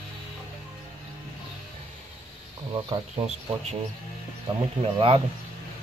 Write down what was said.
Colocar aqui uns potinhos. Tá muito melado.